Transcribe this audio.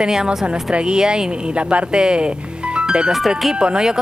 Teníamos a nuestra guía y la parte de nuestro equipo, ¿no? Yo